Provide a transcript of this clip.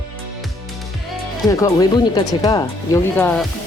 그냥 그 왜 보니까 제가 여기가.